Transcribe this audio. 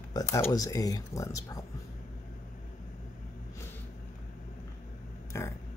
But that was a lens problem. All right.